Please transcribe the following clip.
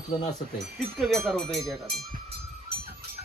नसत आहे. तितकं बेकार होतं एक एखादं.